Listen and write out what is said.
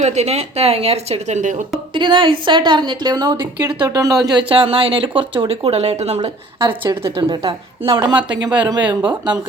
ത്തിന് തേങ്ങ അരച്ചെടുത്തിട്ടുണ്ട്. ഒത്തിരി നൈസായിട്ട് അരഞ്ഞിട്ടില്ലേ, ഒന്ന് ഒതുക്കി എടുത്തിട്ടുണ്ടോ എന്ന് ചോദിച്ചാൽ എന്നാൽ അതിനേൽ കുറച്ചുകൂടി കൂടുതലായിട്ട് നമ്മൾ അരച്ചെടുത്തിട്ടുണ്ട് കേട്ടോ. നമ്മുടെ മത്തങ്ങയും പയറും വേകുമ്പോൾ നമുക്ക്.